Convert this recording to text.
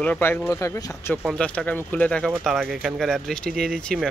এগুলোর প্রাইস মূল্য থাকবে 750 টাকা। আমি খুলে দেখাবো, তার আগে এখানকার অ্যাড্রেসটি দিয়ে দিচ্ছি।